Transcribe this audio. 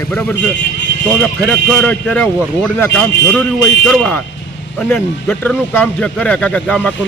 બરાબર છે. તો હવે ખરેખર અત્યારે રોડના કામ જરૂરી હોય એ કરવા અને ગટરનું કામ જે કરે, કારણ કે ગામ આખું.